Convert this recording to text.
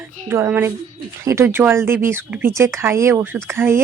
জল মানে একটু জল দিয়ে বিস্কুট ভিজে খাইয়ে ওষুধ খাইয়ে।